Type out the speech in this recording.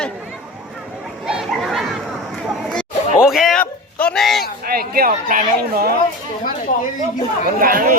โอเคครับ ตอนนี้ ไอ้แก้วกลางแล้วเนาะ มันกลางนี่